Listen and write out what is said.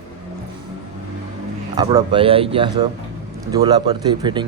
આપણો ભાઈ આવી ગયા છો ઝોલા પરથી ફિટિંગ.